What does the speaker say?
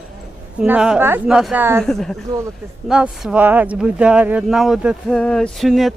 На свадьбу, да, золото. На свадьбы дарят, на вот это sünnet.